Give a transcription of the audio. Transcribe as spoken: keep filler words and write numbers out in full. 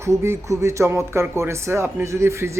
খুবই খুবই চমৎকার করেছে। আপনি যদি ফিজিক্যাল।